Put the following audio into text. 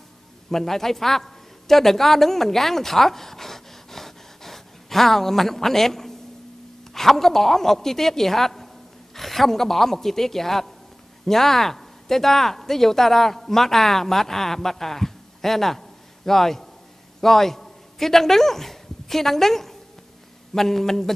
Mình phải thấy pháp, chứ đừng có đứng mình gán mình thở, mình niệm, không có bỏ một chi tiết gì hết, không có bỏ một chi tiết gì hết nhá. Thế ta ví dụ ta ra mệt à, mệt à, mệt à, thế nè. Rồi khi đang đứng mình.